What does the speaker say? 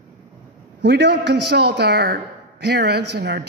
We don't consult our parents and our